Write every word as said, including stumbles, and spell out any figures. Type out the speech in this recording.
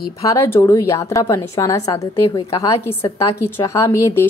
भारत जोड़ो यात्रा पर निशाना साधते हुए कहा कि सत्ता की चाह में देश।